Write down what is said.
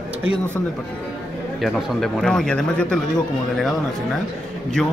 Ellos no son del partido. Ya no son de Morena. No, y además yo te lo digo como delegado nacional, yo